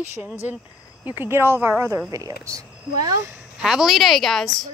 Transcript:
And you could get all of our other videos. Well, have a day, guys.